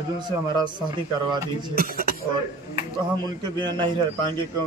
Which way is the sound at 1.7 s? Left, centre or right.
Right.